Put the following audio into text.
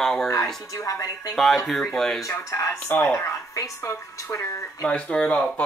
My words. If you do have anything, feel Buy Pure Plays. free to reach out to us either on Facebook, Twitter. My story about